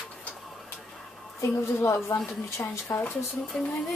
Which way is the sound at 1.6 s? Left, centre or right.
Left.